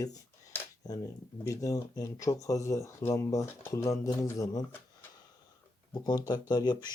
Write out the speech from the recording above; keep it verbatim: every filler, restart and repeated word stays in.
Yani birden yani çok fazla lamba kullandığınız zaman bu kontaklar yapışıyor.